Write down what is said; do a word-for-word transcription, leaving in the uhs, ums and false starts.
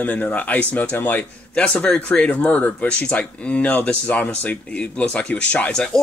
and then the ice melted. I'm like, that's a very creative murder. But she's like, no, this is honestly, it looks like he was shot. It's like, or